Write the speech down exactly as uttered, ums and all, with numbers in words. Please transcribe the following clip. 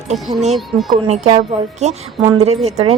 এখানে কনেকে আর বরকে মন্দিরের ভেতরে।